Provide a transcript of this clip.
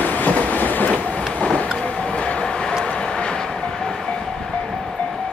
(no speech)